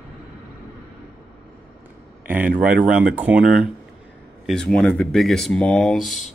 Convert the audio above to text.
And right around the corner is one of the biggest malls.